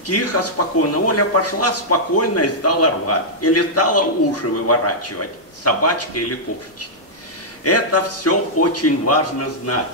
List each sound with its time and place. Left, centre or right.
0.0 s speech: left
7.6 s speech: left